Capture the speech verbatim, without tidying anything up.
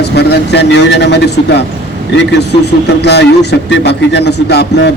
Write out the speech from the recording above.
स्पर्धांच्या नियोजनामध्ये सुद्धा एक सुसूत्रता येऊ शकते. बाकीच्यांना सुद्धा आपलं.